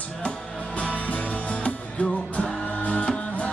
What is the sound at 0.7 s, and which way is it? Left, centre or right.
Music, left.